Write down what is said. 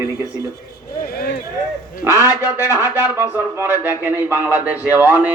লিখেছিল। আজ 1500 বছর পরে দেখেন এই বাংলাদেশে অনেক।